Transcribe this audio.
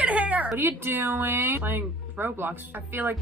Hair! What are you doing? Playing Roblox. I feel like